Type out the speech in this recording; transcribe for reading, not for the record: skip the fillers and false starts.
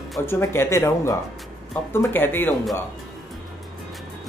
और जो मैं कहते रहूंगा, अब तो मैं कहते ही रहूंगा।